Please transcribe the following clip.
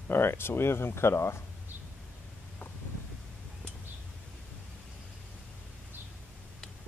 Alright, so we have him cut off.